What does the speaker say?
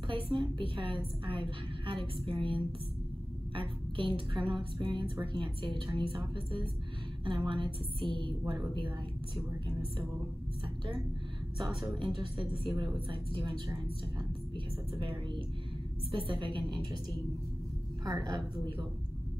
Placement because I've had experience, I've gained criminal experience working at state attorney's offices, and I wanted to see what it would be like to work in the civil sector. I was also interested to see what it was like to do insurance defense because it's a very specific and interesting part of the legal